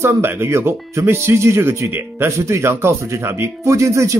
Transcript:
300个月工，准备袭击这个据点。但是队长告诉侦察兵，附近最起